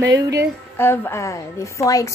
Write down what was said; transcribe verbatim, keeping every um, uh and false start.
Mode of uh, the Fly.